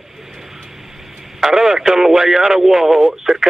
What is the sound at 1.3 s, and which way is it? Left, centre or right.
Speech, centre.